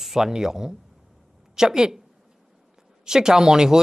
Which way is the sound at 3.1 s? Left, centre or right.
Centre.